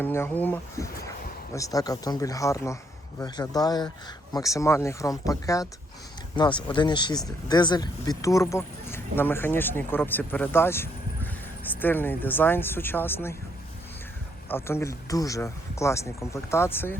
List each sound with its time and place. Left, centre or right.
0.0 s speech: centre
14.5 s speech: centre